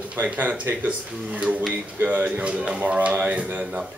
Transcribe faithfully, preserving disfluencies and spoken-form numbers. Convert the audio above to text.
Kind of take us through your week, uh, you know, the M R I and then uh,